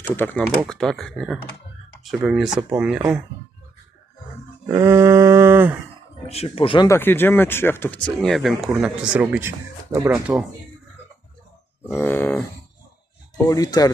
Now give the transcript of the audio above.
Tu tak na bok, tak? Nie? Żebym nie zapomniał. Czy po rzędach jedziemy, czy jak to chcę? Nie wiem, kurna, jak to zrobić. Dobra, to po liter.